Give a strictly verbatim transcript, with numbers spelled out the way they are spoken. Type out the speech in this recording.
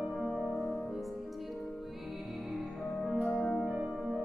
Isn't it queer?